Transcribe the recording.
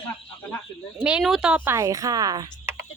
เมนูต่อไปค่ะ